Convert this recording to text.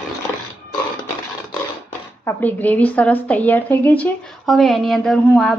આપણી ગ્રેવી સરસ તૈયાર થઈ ગઈ છે. હવે એની અંદર હું આ